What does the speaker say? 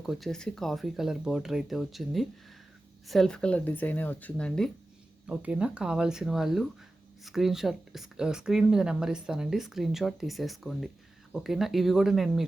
వచ్చేసి coffee colour border అయితే వచ్చింది. సెల్ఫ్ కలర్ డిజైనే వచ్చిందండి. ఓకేనా? కావాల్సిన వాళ్ళు screen shot, screen మీద నెంబర్ ఇస్తానండి, స్క్రీన్ షాట్ తీసేసుకోండి. ఓకేనా? ఇవి కూడా నేను మీకు.